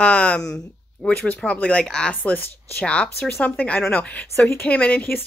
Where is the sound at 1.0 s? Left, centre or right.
Left.